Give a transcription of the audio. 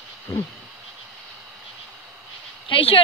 Kan I köra?